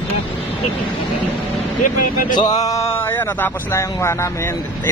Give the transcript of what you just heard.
So, ayan, natapos na yung namin.